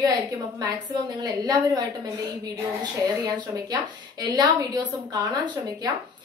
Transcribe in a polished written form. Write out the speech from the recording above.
ആയിരിക്കും. അപ്പൊ മാക്സിമം നിങ്ങൾ എല്ലാവരുമായിട്ടും എന്റെ ഈ വീഡിയോ ഒന്ന് ഷെയർ ചെയ്യാൻ ശ്രമിക്കുക, എല്ലാ വീഡിയോസും കാണാൻ ശ്രമിക്കുക.